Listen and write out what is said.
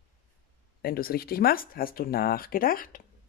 Wenn du es richtig machst, hast du nachgedacht.